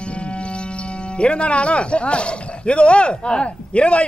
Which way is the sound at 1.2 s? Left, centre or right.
Left.